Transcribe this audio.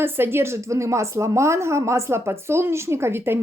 Содержать вони масло манго, масло подсолнечника, вітамін.